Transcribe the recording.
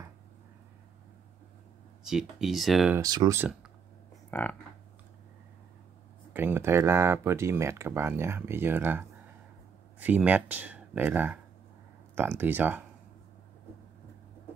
This is a solution. Đó. Kênh của thầy là Birdie Math các bạn nhé. Bây giờ là Phi Math, đây là toán tự do.